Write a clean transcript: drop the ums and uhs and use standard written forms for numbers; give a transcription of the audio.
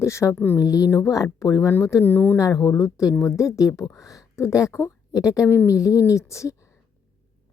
সব মিলিয়ে নেবো আর পরিমাণ মতো নুন আর হলুদ এর মধ্যে দেবো। তো দেখো, এটাকে আমি মিলিয়ে নিচ্ছি।